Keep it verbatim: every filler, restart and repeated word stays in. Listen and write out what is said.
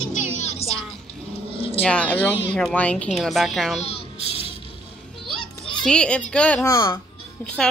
Yeah. Yeah, everyone can hear Lion King in the background. See, it's good, huh? You just have